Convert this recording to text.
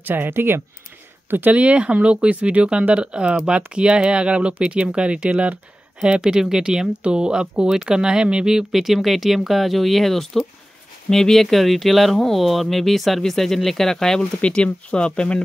अच्छा है, ठीक है। तो चलिए हम लोग को इस वीडियो के अंदर बात किया है। अगर आप लोग पेटीएम का रिटेलर है, पेटीएम के एटीएम, तो आपको वेट करना है। मैं भी पेटीएम का एटीएम का जो ये है दोस्तों, मैं भी एक रिटेलर हूँ और मैं भी सर्विस एजेंट लेकर रखा है, बोले तो पेटीएम पेमेंट।